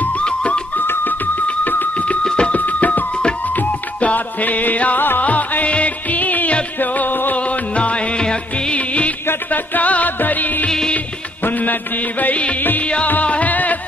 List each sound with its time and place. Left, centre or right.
0.2 s music: left
0.7 s music: left
2.2 s music: left
2.5 s music: left
7.3 s music: left
8.7 s music: left
12.8 s music: left